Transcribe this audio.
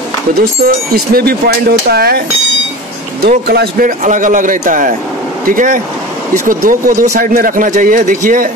तो दोस्तों इसमें भी पॉइंट होता है, दो क्लच प्लेट अलग अलग रहता है, ठीक है। इसको दो को दो साइड में रखना चाहिए। देखिए।